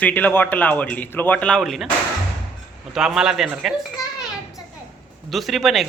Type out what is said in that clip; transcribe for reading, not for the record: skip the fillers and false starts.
स्वीटीला bottle आवडली. तुला bottle आवडली ना? मग तू आम्हाला देणार काय? दुसरी पण आहे.